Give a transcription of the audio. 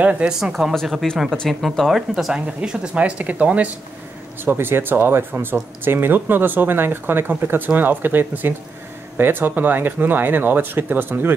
Währenddessen kann man sich ein bisschen mit dem Patienten unterhalten, dass eigentlich eh schon das meiste getan ist. Das war bis jetzt eine Arbeit von so 10 Minuten oder so, wenn eigentlich keine Komplikationen aufgetreten sind. Weil jetzt hat man da eigentlich nur noch einen Arbeitsschritt, der was dann übrig